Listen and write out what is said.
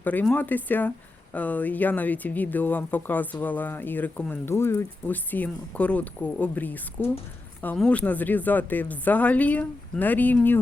Перейматися. Я навіть відео вам показувала і рекомендую усім коротку обрізку. Можна зрізати взагалі на рівні.